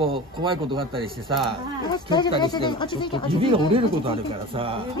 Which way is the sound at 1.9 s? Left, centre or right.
Centre.